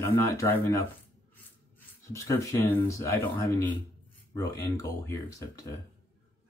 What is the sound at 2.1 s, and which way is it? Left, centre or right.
Speech, centre.